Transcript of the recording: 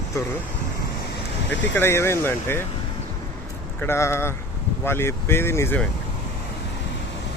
చెప్తుర్రు. అయితే ఇక్కడ ఏమైందంటే, ఇక్కడ వాళ్ళు చెప్పేది నిజమే.